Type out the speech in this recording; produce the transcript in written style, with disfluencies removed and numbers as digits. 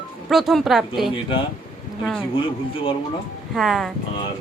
প্রথম প্রাপ্তি। সুতরাং এটা আমি জীবনে ভুলতে পারবো না। হ্যাঁ। আর।